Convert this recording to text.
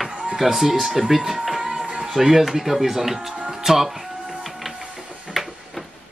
You can see it's a bit, so USB cable is on the top.